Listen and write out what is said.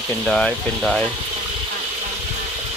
เป็นได เป็นได